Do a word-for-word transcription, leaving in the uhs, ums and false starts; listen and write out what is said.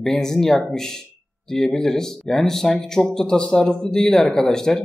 Benzin yakmış diyebiliriz. Yani sanki çok da tasarruflu değil arkadaşlar.